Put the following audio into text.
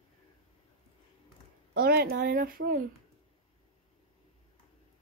Alright, not enough room.